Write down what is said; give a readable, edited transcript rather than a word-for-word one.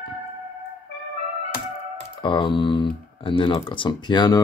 And then I've got some piano.